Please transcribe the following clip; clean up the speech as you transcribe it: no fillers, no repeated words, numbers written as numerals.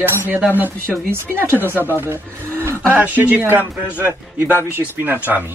Ja dam Natusiowi spinacze do zabawy. A siedzi w kamperze i bawi się spinaczami.